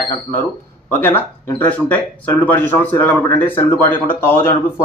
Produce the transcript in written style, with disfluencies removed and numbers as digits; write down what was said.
అంటున్నారు. ఓకేనా? ఇంట్రెస్ట్ ఉంటే సెల్ఫ్ డిపాజిట్ చేసిన వాళ్ళు సీరియల్ నెంబర్ పెట్టండి. సెల్ఫ్ డిపాజిట్ చేయకుంటే 1000 రూపీస్.